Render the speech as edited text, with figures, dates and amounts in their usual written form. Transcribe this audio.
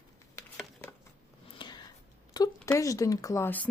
Тут тиждень класний.